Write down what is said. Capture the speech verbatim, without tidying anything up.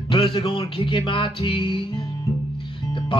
First they're gonna kick in my teeth. The